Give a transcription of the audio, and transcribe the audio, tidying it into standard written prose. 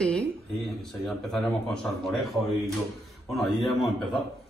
Sí. Sí, enseguida empezaremos con salmorejo y bueno, allí ya hemos empezado.